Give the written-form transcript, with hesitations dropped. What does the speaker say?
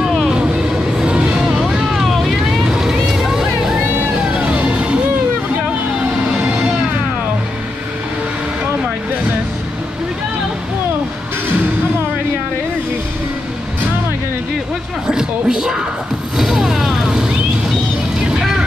Oh no, you're in. Woo, here we go. Wow. Oh my goodness. Here we go. Whoa. I'm already out of energy. How am I gonna do it? What's my... Oh. Wow.